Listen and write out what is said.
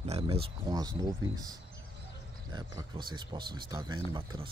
Né, mesmo com as nuvens, né, para que vocês possam estar vendo e matando.